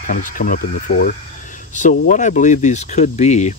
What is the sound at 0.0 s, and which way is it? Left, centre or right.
Speech, left.